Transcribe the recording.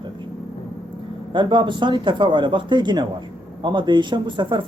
El babı sani tefevvele. Bak T yine var. Ama değişen bu sefer.